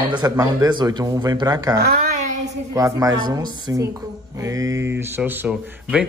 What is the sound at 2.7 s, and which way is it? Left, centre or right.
A man's voice, centre.